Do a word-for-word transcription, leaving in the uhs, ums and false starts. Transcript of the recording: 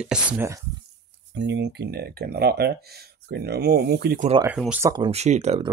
الأسماء اللي ممكن كان رائع، كان ممكن يكون رائع في المستقبل، ماشي.